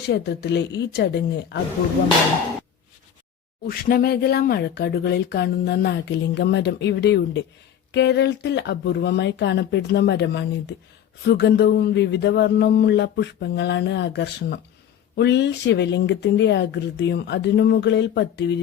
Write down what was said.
ക്ഷേത്രത്തിലെ ഈ ചടങ്ങ് അപൂർവമാണ്. ഉഷ്ണമേഖലാ മഴക്കാടുകളിൽ കാണുന്ന നാഗലിംഗ മരം ഇവിടെയുണ്ട്. കേരളത്തിൽ അപൂർവമായി കാണപ്പെടുന്ന മരമാണിത്. സുഗന്ധവും വിവിധ വർണ്ണവുമുള്ള പുഷ്പങ്ങളാണ് ആകർഷണം. ഉള്ളിൽ ശിവലിംഗത്തിന്റെ ആകൃതിയും അതിനു മുകളിൽ പത്തിവിരി.